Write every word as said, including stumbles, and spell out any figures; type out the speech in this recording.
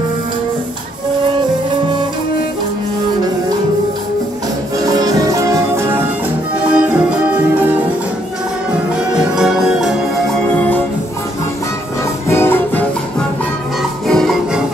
(no speech)